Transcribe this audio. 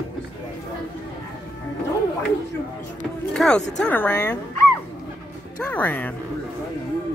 Cozy, turn around. Turn around.